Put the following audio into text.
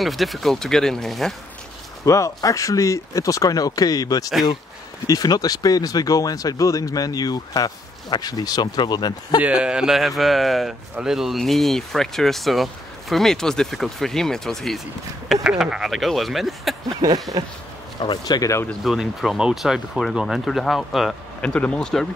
Kind of difficult to get in here, yeah? Well, actually, it was kind of okay, but still, if you're not experienced with going inside buildings, man, you have actually some trouble then. Yeah, and I have a little knee fracture, so for me it was difficult. For him it was easy. Like always, man. All right, check it out, this building from outside before I go and enter the house, enter the monastery.